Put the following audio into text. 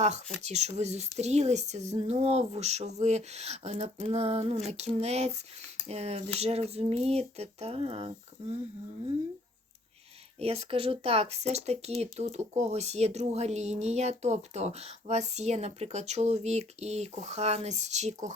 Захваті, що ви зустрілися знову, що ви ну, на кінець вже розумієте, так. Угу. Я скажу так, все ж таки тут у когось є друга лінія, тобто у вас є, наприклад, чоловік і коханець чи